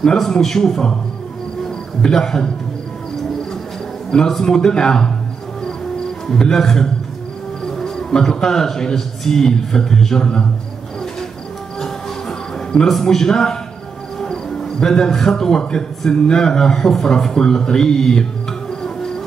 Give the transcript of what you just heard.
نرسمو شوفة بلا حد، نرسمو دمعة بلا خد، ما تلقاش علاش تسيل فتهجرنا. نرسمو جناح بدل خطوة كتسناها حفرة في كل طريق.